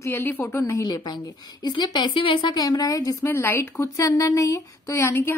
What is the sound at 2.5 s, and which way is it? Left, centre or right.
Speech, left.